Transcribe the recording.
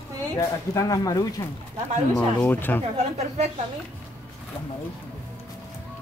Sí. Aquí están las maruchan. Las maruchan. Maruchan. Que me salen perfectas a mí. Las maruchan.